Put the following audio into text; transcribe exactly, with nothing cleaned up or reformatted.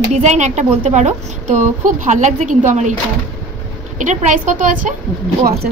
Design একটা বলতে পারো। তো খুব ভাল লাগছে কিন্তু আমার এইটা। এটার প্রাইস কত আছে? ও আচ্ছা।